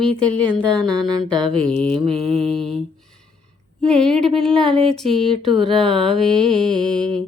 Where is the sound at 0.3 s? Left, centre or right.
Centre.